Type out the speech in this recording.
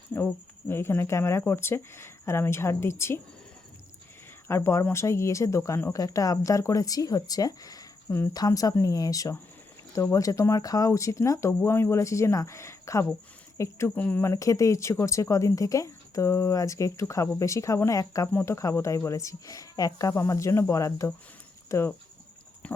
ও এখানে ক্যামেরা করছে আর আমি ঝাড় দিচ্ছি। আর বরমশাই গিয়েছে দোকান, ওকে একটা আবদার করেছি হচ্ছে থামস আপ নিয়ে এসো। তো বলছে তোমার খাওয়া উচিত না, তবুও আমি বলেছি যে না খাবো, একটু মানে খেতে ইচ্ছে করছে কদিন থেকে, তো আজকে একটু খাবো, বেশি খাবো না, এক কাপ মতো খাবো তাই বলেছি, এক কাপ আমার জন্য বরাদ্দ। তো।